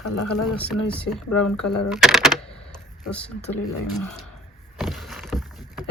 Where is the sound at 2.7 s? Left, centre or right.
Centre.